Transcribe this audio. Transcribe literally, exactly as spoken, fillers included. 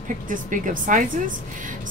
Picked this big of sizes.